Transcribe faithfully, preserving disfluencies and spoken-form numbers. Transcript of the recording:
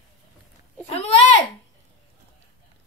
Emmeline!